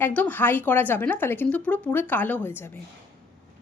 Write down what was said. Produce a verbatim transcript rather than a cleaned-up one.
একদম হাই করা যাবে না, তাহলে কিন্তু পুরো পুরো কালো হয়ে যাবে।